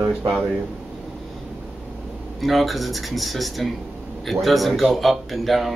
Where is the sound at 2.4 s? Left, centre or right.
Centre.